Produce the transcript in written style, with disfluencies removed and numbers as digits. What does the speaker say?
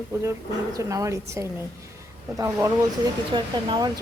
পুজোর কোনো কিছু নেওয়ার ইচ্ছাই নেই। তো তাও বড় বলছে যে কিছু একটা নেওয়ার।